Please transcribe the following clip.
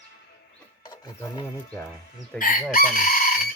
Kani me cha, ni ta ki sai pan.